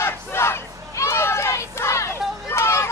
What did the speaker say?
Sucks! AJ sucks!